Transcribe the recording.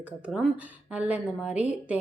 அதுக்கப்புறம் நல்லா இந்த மாதிரி.